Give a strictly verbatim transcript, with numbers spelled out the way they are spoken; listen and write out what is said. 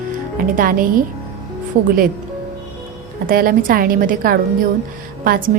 आणि दाणेही फुगलेत. आता याला मी चाळणीमध्ये काढून घेऊन पाच मिनिट.